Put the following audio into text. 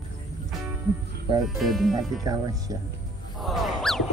Pwede maligawan siya.